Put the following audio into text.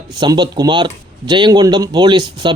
Sampathkumar, Jayankondam police sub.